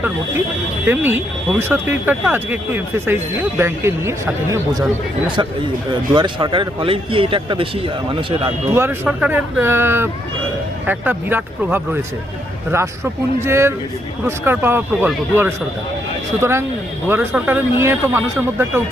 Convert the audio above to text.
ভর্তি, তেমনি ভবিষ্যৎ ক্রেডিট কার্ডটা আজকে একটু এমফেসাইজ দিয়ে ব্যাংকে নিয়ে সাথে নিয়ে বোঝানো। স্যার, এই দুয়ারে সরকারের ফলেই কি এইটা একটা বেশি মানুষের আগ্রহ? দুয়ারে সরকারের একটা বিরাট প্রভাব রয়েছে। রাষ্ট্রপুঞ্জের পুরস্কার পাওয়া প্রকল্প দুয়ারে সরকার, সুতরাং দুয়ারে সরকারের নিয়ে তো মানুষের মধ্যে একটা।